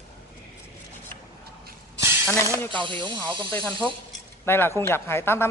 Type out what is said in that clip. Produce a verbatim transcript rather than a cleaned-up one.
Anh em có nhu cầu thì ủng hộ công ty Thanh Phúc. Đây là khuôn dập hệ tám tám.